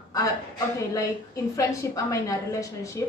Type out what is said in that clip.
Okay, like in friendship ama in a relationship.